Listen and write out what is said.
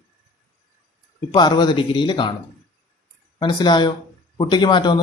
ഇപ്പോൾ 60 ഡിഗ്രിയിൽ കാണും. മനസ്സിലായോ? കുട്ടിക്ക് മാറ്റമൊന്നും.